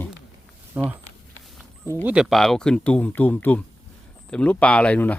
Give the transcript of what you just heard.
เนาะ อู้แต่ปลาก็ขึ้นตูมตูมตูม แต่ไม่รู้ปลาอะไรนู่นนะ